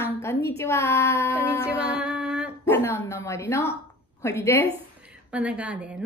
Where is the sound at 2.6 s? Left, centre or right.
Centre.